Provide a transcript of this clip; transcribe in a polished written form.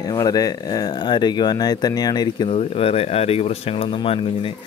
വളരെ ആരോഗ്യവാനായി തന്നെയാണ് ഇരിക്കുന്നത്. വേറെ ആരോഗ്യ പ്രശ്നങ്ങളൊന്നും മാൻകുഞ്ഞിന്.